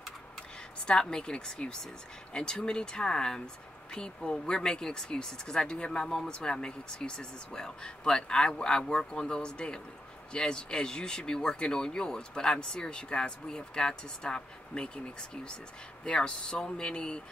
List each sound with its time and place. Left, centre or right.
0.8 s speech: centre
16.0 s speech: centre